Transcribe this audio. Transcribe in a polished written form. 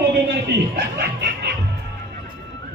Ngerti.